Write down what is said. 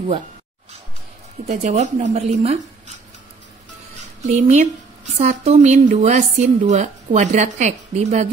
2. Kita jawab nomor 5. Limit 1 min 2 sin 2 kuadrat X dibagi